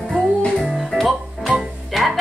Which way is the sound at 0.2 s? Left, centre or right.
Centre.